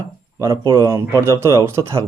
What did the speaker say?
মানে পর্যাপ্ত ব্যবস্থা থাকবে।